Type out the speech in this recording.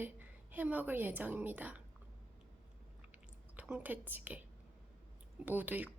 해먹을 예정입니다. 동태찌개, 무도 있고.